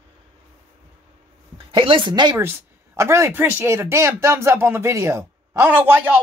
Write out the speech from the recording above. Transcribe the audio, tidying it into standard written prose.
Hey, listen, neighbors, I'd really appreciate a damn thumbs up on the video. I don't know why y'all